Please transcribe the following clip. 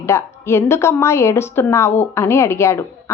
ఎందుకమ్మా ఏడుస్తున్నావు అని అడిగాడు.